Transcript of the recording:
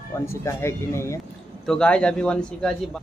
वंशिका है कि नहीं है। तो गाइस अभी वंशिका जी।